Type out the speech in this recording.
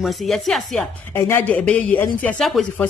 Ase yɛte ase a, ɛnya deɛ ɛbɛyɛ yie. Ɛno nti ɛsɛ apolisifoɔ.